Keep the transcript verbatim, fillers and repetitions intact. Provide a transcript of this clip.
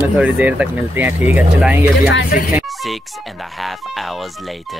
थोड़ी देर तक मिलते हैं, ठीक है। चलाएंगे भी हम, सीखेंगे। Six and a half hours later.